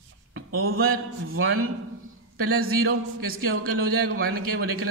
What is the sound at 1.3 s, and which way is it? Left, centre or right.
Speech, right.